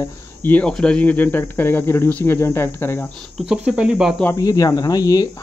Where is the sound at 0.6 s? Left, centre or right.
Centre; by 2.9 s left.